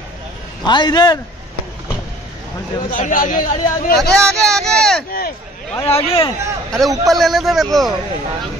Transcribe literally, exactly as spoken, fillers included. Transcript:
हाँ इधर। गाड़ी आगे, गाड़ी आगे, आगे आगे आगे। भाई आगे। अरे ऊपर लेने दे मेरे को।